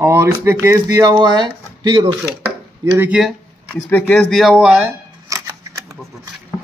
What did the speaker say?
और इस पे केस दिया हुआ है। ठीक है दोस्तों, ये देखिए इस पे केस दिया हुआ है।